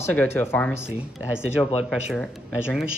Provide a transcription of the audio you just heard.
Also go to a pharmacy that has digital blood pressure measuring machines.